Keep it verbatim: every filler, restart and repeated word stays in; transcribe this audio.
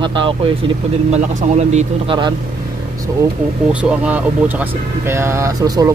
Mga tao ko eh, sinipon din malakas ang ulan dito nakaraan. So uso ang uh, ubo tsaka sipon, kaya solo-solo.